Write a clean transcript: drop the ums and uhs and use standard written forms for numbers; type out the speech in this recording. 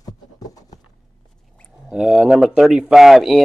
Number 35, Ian.